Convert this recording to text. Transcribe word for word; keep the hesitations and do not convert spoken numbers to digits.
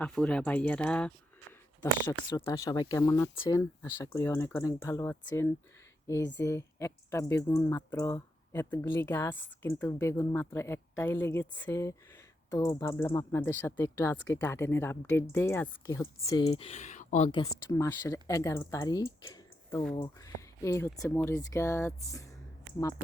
আপুরা, ভাইয়ারা, দর্শক শ্রোতা সবাই কেমন আছেন? আশা করি অনেক অনেক ভালো আছেন। এই যে একটা বেগুন মাত্র, এতগুলি গাছ কিন্তু বেগুন মাত্র একটাই লেগেছে। তো ভাবলাম আপনাদের সাথে একটু আজকে গার্ডেনের আপডেট দেই। আজকে হচ্ছে অগস্ট মাসের এগারো তারিখ। তো এই হচ্ছে মরিচ গাছ মাত্র।